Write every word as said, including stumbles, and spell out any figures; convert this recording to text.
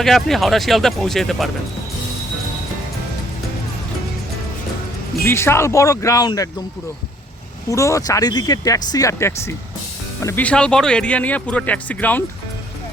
আগে আপনি হাওড়া শিয়ালদা পৌঁছে যেতে পারবেন। বিশাল বড় গ্রাউন্ড একদম পুরো পুরো চারিদিকে ট্যাক্সি আর ট্যাক্সি, মানে বিশাল বড় এরিয়া নিয়ে পুরো ট্যাক্সি গ্রাউন্ড।